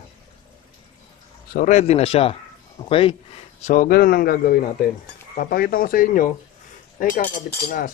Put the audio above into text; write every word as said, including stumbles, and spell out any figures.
So ready na siya. Okay? So ganun ang gagawin natin. Papakita ko sa inyo na ikakabit ko na.